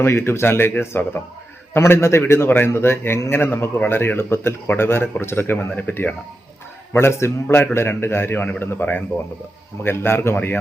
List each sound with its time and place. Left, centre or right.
0.0 s a man's voice: left